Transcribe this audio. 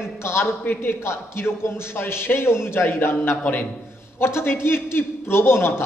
কার পেটে কীরকম সয় সেই অনুযায়ী রান্না করেন। অর্থাৎ এটি একটি প্রবণতা।